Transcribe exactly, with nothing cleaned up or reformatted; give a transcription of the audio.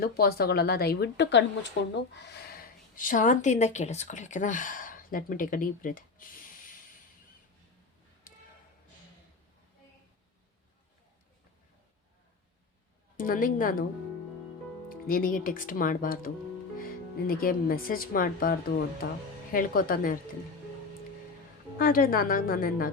Pass ತಗೊಳ್ಳಲ್ಲ, ದಯವಿಟ್ಟು ಕಣ್ಣು ಮುಚ್ಕೊಂಡು ಶಾಂತಿಯಿಂದ ಕೇಳಿಸ್ಕೊಳ್ಳಿ, ಓಕೆನಾ? Let me take a deep breath. ನನಗೆ ನಾನು ನಿನಗೆ ಟೆಕ್ಸ್ಟ್ ಮಾಡಬಾರ್ದು, ನಿನಗೆ ಮೆಸೇಜ್ ಮಾಡಬಾರ್ದು ಅಂತ ಹೇಳ್ಕೊತಾನೆ ಇರ್ತೀನಿ. ಆದರೆ ನಾನಾಗಿ ನಾನೇ.